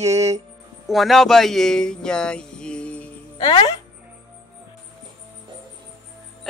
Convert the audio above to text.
Ye wɔna be ye nye ye. Eh?